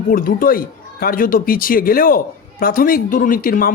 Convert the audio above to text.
দুটোই কার্যত পিছিয়ে গেলেও প্রাথমিক দুর্নীতির মামলা।